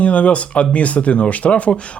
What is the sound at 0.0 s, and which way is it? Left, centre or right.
Speech, left.